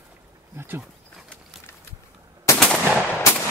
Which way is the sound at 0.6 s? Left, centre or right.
Right.